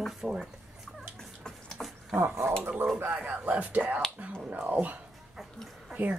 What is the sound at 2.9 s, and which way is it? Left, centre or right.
Speech, right.